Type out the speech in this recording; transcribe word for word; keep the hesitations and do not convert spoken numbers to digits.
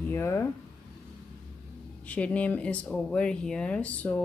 Here shade name is over here. So.